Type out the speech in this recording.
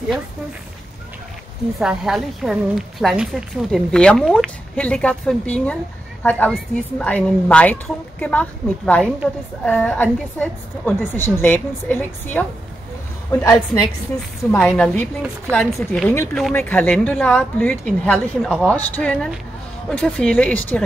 Erstens dieser herrlichen Pflanze zu dem Wermut. Hildegard von Bingen hat aus diesem einen Maitrunk gemacht. Mit Wein wird es angesetzt und es ist ein Lebenselixier. Und als nächstes zu meiner Lieblingspflanze, die Ringelblume Calendula, blüht in herrlichen Orangetönen. Und für viele ist die